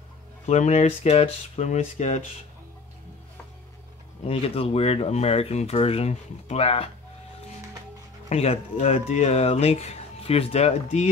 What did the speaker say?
Preliminary sketch, preliminary sketch. And you get this weird American version. Blah. You got the Link Fierce D.